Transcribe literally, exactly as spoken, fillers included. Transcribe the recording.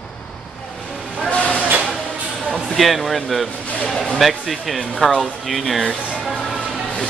Once again, we're in the Mexican Carl's Junior's.